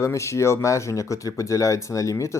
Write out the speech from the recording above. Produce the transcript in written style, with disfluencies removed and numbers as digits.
Ще є обмеження, котрі поділяються на ліміти.